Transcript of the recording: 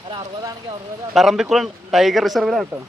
Parambikulam tiger റിസർവിലാണ് കേട്ടോ.